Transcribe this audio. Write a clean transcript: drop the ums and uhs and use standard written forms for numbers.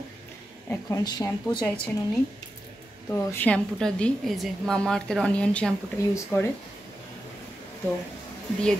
এখন শ্যাম্পু চাইছেন উনি, তো শ্যাম্পুটা দিই। এই যে মামাআর্থের অনিয়ন শ্যাম্পুটা ইউজ করে, তো দিয়ে।